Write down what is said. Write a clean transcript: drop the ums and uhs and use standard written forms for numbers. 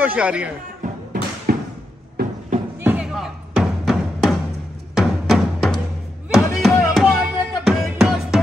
होशियारी हैं।